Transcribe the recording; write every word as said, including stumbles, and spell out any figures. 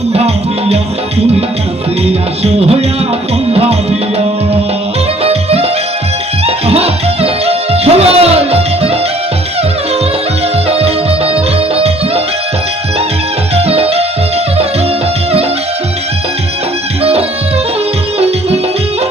ভাবিয়া, তুমি কাছে আসো আপন ভাবিয়া। আহা, সবাই।